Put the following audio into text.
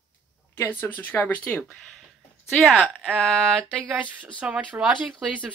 Get some subscribers too. So yeah, thank you guys so much for watching. Please